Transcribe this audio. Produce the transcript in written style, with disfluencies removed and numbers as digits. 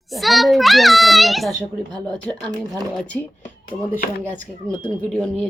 Hello everyone, কেমন আছো? আশা করি ভালো আছো। আমি ভালো আছি। তোমাদের সঙ্গে আজকে একটা নতুন ভিডিও নিয়ে।